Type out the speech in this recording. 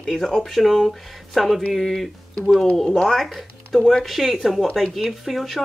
These are optional. Some of you will like the worksheets and what they give for your child.